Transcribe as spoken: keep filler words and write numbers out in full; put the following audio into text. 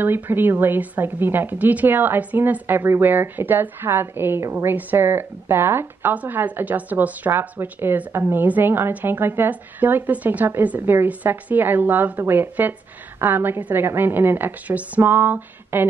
Really pretty lace like v-neck detail. I've seen this everywhere. It does have a racer back. It also has adjustable straps, which is amazing on a tank like this. I feel like this tank top is very sexy. I love the way it fits. Um, like I said, I got mine in an extra small, and